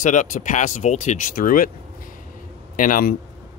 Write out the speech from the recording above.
Set up to pass voltage through it, and I'm